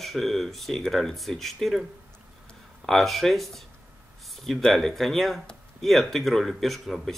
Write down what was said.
Все играли c4, а6, съедали коня и отыгрывали пешку на b7.